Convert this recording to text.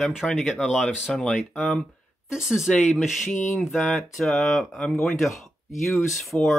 I'm trying to get a lot of sunlight. This is a machine that I'm going to use for